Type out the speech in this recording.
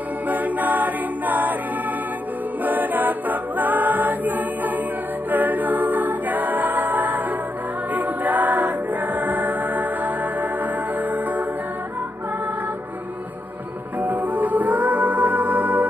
Menari-nari, menatap langit, teduhnya, indahnya.